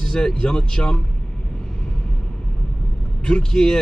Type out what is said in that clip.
Size yanıtacağım. Türkiye'ye.